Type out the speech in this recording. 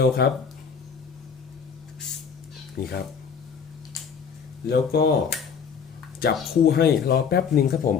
ครับ นี่ครับ แล้วก็ จับคู่ให้รอแป๊บหนึ่งครับผม